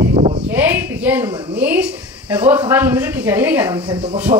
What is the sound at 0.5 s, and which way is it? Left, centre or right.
A woman's voice, centre.